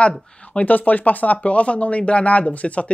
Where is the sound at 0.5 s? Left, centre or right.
Left.